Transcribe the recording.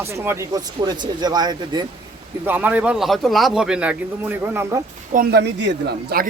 Customer request করেছে যে ভাই এটা দেন, কিন্তু আমার এবার হয়তো লাভ হবে না, কিন্তু মনে করেন আমরা কম দামি দিয়ে দিলাম। আগে।